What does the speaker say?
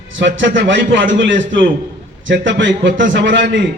స్వచ్ఛత వైపు అడుగులేస్తూ చెత్తపై కొత్త సమరాన్ని.